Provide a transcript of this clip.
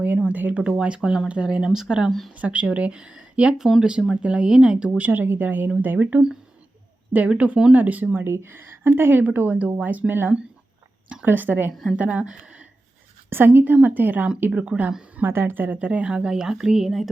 ಏನು ಅಂತ ಹೇಳ್ಬಿಟ್ಟು ವಾಯ್ಸ್ ಕಾಲ್ನ ಮಾಡ್ತಾರೆ. ನಮಸ್ಕಾರ ಸಾಕ್ಷಿ ಅವರೇ, ಯಾಕೆ ಫೋನ್ ರಿಸೀವ್ ಮಾಡ್ತಿಲ್ಲ, ಏನಾಯಿತು, ಹುಷಾರಾಗಿದ್ದೀರಾ ಏನು, ದಯವಿಟ್ಟು ದಯವಿಟ್ಟು ಫೋನ್ನ ರಿಸೀವ್ ಮಾಡಿ ಅಂತ ಹೇಳ್ಬಿಟ್ಟು ಒಂದು ವಾಯ್ಸ್ ಮೇಲ್ನ ಕಳಿಸ್ತಾರೆ. ನಂತರ ಸಂಗೀತ ಮತ್ತು ರಾಮ್ ಇಬ್ಬರು ಕೂಡ ಮಾತಾಡ್ತಾ ಇರ್ತಾರೆ. ಆಗ ಯಾಕ್ರಿ, ಏನಾಯಿತು?